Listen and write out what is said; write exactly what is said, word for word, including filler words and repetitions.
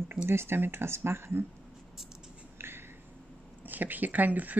Du willst damit was machen. Ich habe hier kein Gefühl.